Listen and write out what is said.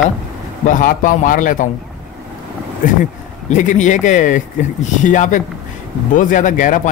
बस हाथ पांव मार लेता हूँ। लेकिन ये कि यहाँ पे बहुत ज़्यादा गहरा पानी।